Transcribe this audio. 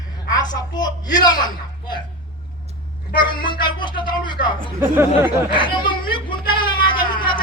असा तो हिला म्हणला. बरं, मग काय गोष्ट चालू आहे का? अरे मग मी खून केला ना माझ्या मित्राचा.